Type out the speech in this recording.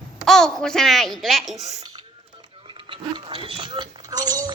โอ้โฆษณาอีกแล้ว